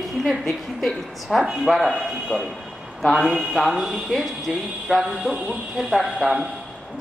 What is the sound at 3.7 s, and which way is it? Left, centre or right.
A woman's voice, centre.